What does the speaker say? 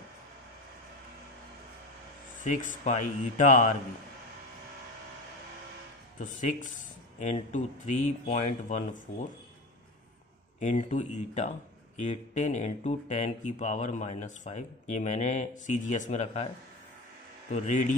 6 pi eta RB, तो 6 into 3.14 into eta 18 into 10 की power -5, ये मैंने CGS में रखा है। तो रेडियस।